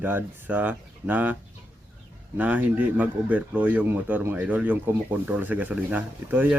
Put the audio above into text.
Sa na hindi mag-overflow yung motor mga idol, yung kumukontrol sa gasolina. Ito.